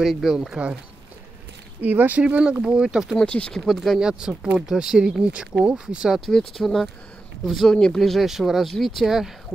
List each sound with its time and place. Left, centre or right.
0.0 s speech: centre
1.8 s speech: right
2.2 s speech: centre
3.2 s speech: centre
3.5 s speech: centre
4.0 s speech: centre
6.0 s speech: centre
7.7 s speech: centre